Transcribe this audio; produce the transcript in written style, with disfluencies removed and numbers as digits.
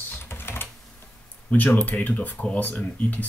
which are located, of course, in etc